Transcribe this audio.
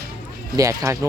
แดดคัก